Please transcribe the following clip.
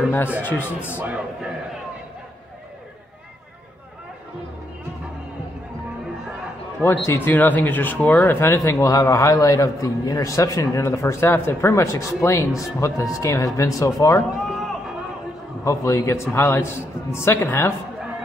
Massachusetts. 22-0 is your score. If anything, we'll have a highlight of the interception at the end of the first half that pretty much explains what this game has been so far. Hopefully you get some highlights in the second half.